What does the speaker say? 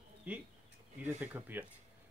I idete ka pijaci.